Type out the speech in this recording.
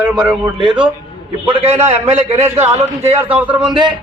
మరొకటి లేదు. ఇప్పటికైనా ఎమ్మెల్యే గణేష్ గారు ఆలోచన చేయాల్సిన అవసరం ఉంది.